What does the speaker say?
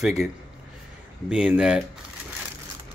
Figured, being that.